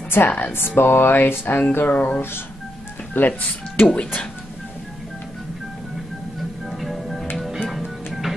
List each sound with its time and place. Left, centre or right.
0.2 s speech: left
2.0 s speech: left
6.7 s music: centre